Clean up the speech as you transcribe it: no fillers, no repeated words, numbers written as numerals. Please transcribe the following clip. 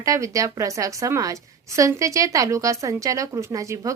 विद्या प्रसारक समाज संस्थेचे तालुका संचालक कृष्णाजी भगत.